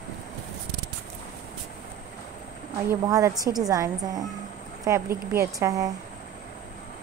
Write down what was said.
और ये बहुत अच्छे डिज़ाइंस हैं, फैब्रिक भी अच्छा है।